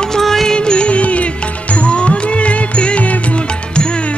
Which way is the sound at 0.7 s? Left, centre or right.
Left.